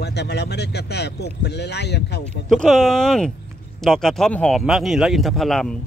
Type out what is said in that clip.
แต่มาเราไม่ได้กระแตปลูกเป็นไร่ๆอย่างเขา ทุกคน ดอกกระท่อมหอมมากนี่แล้วอินทผลัม